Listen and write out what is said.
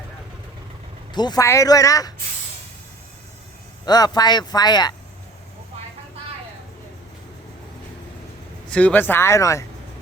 ถูไฟให้ด้วยนะ เออ ไฟอ่ะ สื่อภาษาให้หน่อย